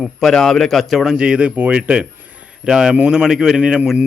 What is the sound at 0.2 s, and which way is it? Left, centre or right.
Speech, centre.